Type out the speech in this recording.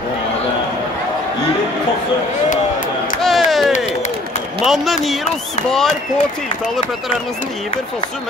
Iver Fossum som er Hey! Mannen gir oss svar på tiltale, Petter Hermansen. Iver Fossum.